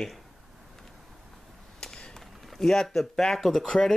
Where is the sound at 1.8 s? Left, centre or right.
Centre.